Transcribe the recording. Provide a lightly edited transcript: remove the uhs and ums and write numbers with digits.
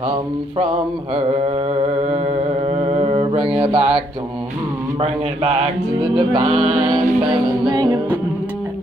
Come from her. Bring it back to the divine feminine.